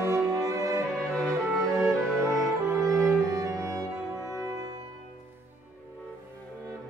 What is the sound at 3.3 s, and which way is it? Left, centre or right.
Music, right.